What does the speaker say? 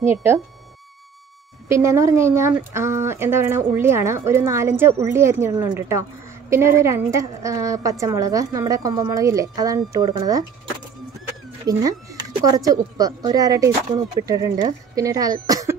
അരിഞ്ഞിട്ട്. പിന്നെന്ന് പറഞ്ഞു കഴിഞ്ഞാൽ എന്താ പറയുക, ഉള്ളിയാണ്. ഒരു 4-5 ഉള്ളി അരിഞ്ഞിടുന്നുണ്ട് കേട്ടോ. പിന്നെ ഒരു 2 പച്ചമുളക്, നമ്മുടെ കൊമ്പമുളകില്ലേ, അതാണ് ഇട്ട് കൊടുക്കണത്. പിന്നെ കുറച്ച് ഉപ്പ്, ഒരു അര ടീസ്പൂൺ ഉപ്പിട്ടിട്ടുണ്ട്. പിന്നെ ഒരു